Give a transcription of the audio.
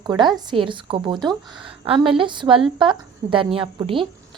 ಕೂಡ ಸೇರಿಸ್ಕೋಬೋದು. ಆಮೇಲೆ ಸ್ವಲ್ಪ ಧನಿಯಾ ಪುಡಿ.